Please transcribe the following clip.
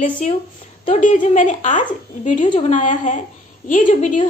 Bless you. तो dear, जो मैंने आज वीडियो जो बनाया है, ये जो वीडियो।